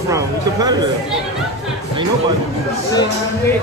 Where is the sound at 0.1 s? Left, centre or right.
Centre.